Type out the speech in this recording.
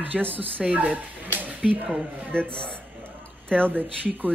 Just to say that people that tell that Chico